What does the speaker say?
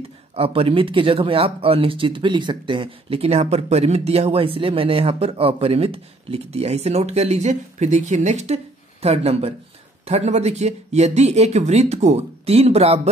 अपरिमित के जगह में आप अनिश्चित भी लिख सकते हैं, लेकिन यहाँ पर परिमित दिया हुआ है इसलिए मैंने यहाँ पर अपरिमित लिख दिया है। इसे नोट कर लीजिए। फिर देखिए next third number देखिए, यदि एक वृत्त को 3 बराबर